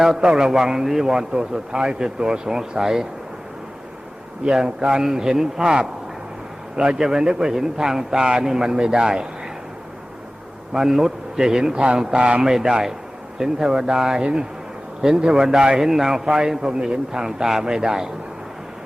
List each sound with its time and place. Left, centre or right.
0.0 s a man's voice: centre
1.3 s a man's voice: right
4.4 s a man's voice: centre
10.7 s speech: centre
11.7 s a man's voice: right
12.4 s a man's voice: centre